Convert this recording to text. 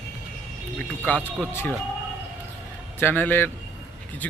একটু কাজ করছিলাম চ্যানেলের কিছু।